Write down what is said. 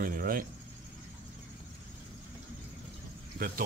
Everything, right? But.